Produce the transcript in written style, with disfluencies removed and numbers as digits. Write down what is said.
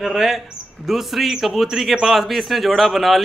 कर रहे हैं, दूसरी कबूतरी के पास भी इसने जोड़ा बना।